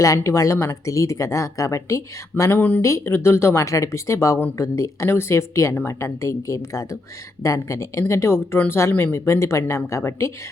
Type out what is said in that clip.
ఎలాంటి వాళ్ళు మనకు తెలియదు కదా. కాబట్టి మనం ఉండి వృద్ధులతో మాట్లాడిపిస్తే బాగుంటుంది అని ఒక సేఫ్టీ అన్నమాట, అంతే, ఇంకేం కాదు దానికని. ఎందుకంటే 1-2 సార్లు మేము ఇబ్బంది పడినాం కాబట్టి.